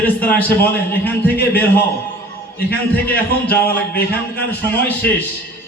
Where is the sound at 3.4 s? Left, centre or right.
Centre.